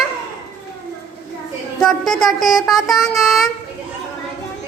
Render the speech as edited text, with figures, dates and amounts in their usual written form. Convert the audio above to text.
தொட்டு தொட்டு பார்த்தாங்க.